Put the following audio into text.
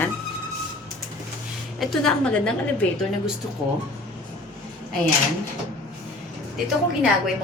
Ito na ang magandang elevator na gusto ko. Ayan. Dito ko ginagawa yung